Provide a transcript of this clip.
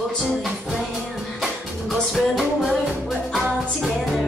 Go tell your friend, go spread the word, we're all together.